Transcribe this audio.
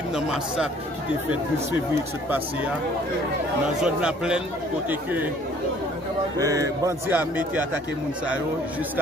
Nan masak ki te fèt 12 fevriye ki sot pase a, nan zòn Laplèn, kote ke bandi ame te atake moun sa yo jiska.